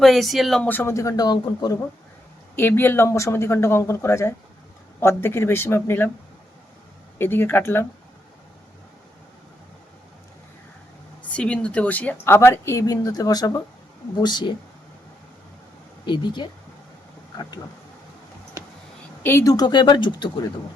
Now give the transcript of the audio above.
AC এর লম্ব সমদ্বিখণ্ডক অঙ্কন করব। এবি এর লম্ব সমদ্বিখণ্ডক অঙ্কন করা যায়, অর্ধেকের বেশি মাপ নিলাম, এদিকে কাটলাম, সি বিন্দুতে বসিয়ে আবার এ বিন্দুতে বসাবো, বসিয়ে এদিকে কাটলাম। এই দুটোকে এবার যুক্ত করে দেবো।